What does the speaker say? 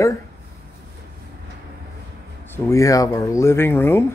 So we have our living room.